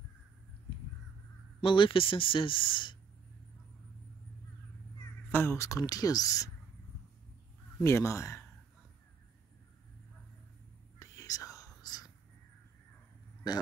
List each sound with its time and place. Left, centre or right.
1.6 s speech: left
5.3 s speech: left
5.6 s speech: left
7.8 s speech: left
11.0 s whispering: left